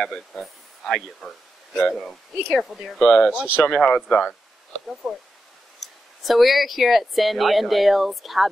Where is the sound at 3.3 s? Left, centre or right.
Right.